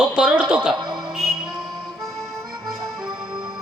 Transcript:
परवडतो का?